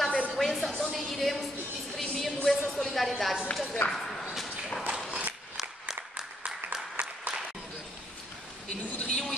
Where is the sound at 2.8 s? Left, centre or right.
Centre.